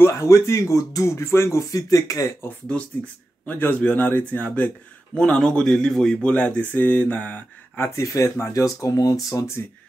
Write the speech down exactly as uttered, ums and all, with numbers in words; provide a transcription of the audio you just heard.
Wetin he go do before he go fit take care of those things. Not just be ordinary thing, abeg. Mona no go dey live oyibo life, dey say na artifact, na just common something.